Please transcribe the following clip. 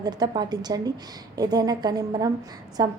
జాగ్రత్త పాటించండి. ఏదైనా కానీ మనం.